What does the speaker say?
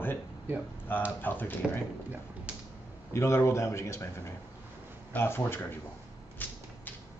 Hit. Yep. PAL 13, right? Yeah. You don't gotta roll damage against my infantry. Forge Guard you will.